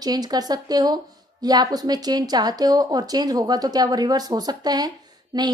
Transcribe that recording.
Change कर सकते हो या आप उसमें चेंज चाहते हो, और चेंज होगा तो क्या वो रिवर्स हो सकता है? नहीं।